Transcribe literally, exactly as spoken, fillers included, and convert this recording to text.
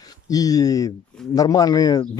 И нормальные.